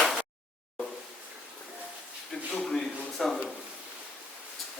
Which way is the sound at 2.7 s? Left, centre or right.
Centre.